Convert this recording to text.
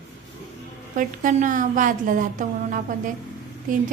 पटकन भाजलं जातं, म्हणून आपण ते 3.